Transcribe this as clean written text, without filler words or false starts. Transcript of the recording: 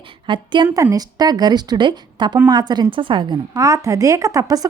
అత్యంత నిష్ఠాగరిష్ఠుడై తపమాచరించసాగాను. ఆ తదేక తపస్సు.